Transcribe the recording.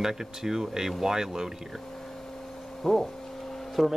Connected to a Y load here. Cool. So we're